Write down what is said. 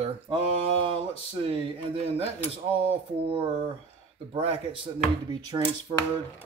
Let's see, and then that is all for the brackets that need to be transferred.